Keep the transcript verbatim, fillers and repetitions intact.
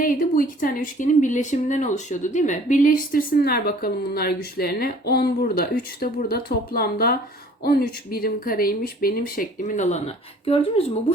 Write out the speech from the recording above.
Neydi? Bu iki tane üçgenin birleşiminden oluşuyordu, değil mi? Birleştirsinler bakalım bunlar güçlerini. on burada, üç de burada, toplamda on üç birim kareymiş benim şeklimin alanı. Gördünüz mü? Bu